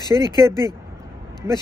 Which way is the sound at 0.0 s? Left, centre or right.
Centre.